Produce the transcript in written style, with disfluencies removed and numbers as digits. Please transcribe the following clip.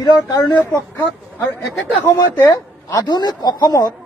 বীৰৰ কাৰণেও প্ৰখ্যাত আৰু একেটা সময়তে আধুনিক অসমত।